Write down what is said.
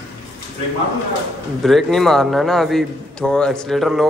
Break मार दूं? Break नहीं मारना ना अभी, थोड़ा एक्सीलेटर लो।